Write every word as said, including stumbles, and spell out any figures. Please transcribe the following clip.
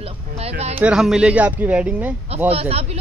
Bye bye. फिर हम मिलेंगे आपकी वेडिंग में बहुत जल्द।